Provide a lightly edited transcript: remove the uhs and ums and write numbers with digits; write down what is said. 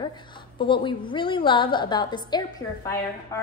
But what we really love about this air purifier are